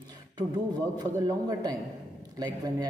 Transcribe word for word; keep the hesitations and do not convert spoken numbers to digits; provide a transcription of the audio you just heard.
to do work for the longer time. Like when